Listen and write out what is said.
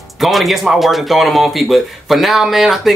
Going against my word and throwing them on feet. But for now, man, I think